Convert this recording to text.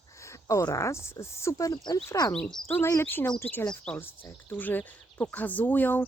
Oraz z super elframi. To najlepsi nauczyciele w Polsce, którzy pokazują,